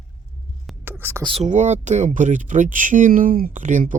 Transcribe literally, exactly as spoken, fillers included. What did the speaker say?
Так, скасувати, оберіть причину, клієнт.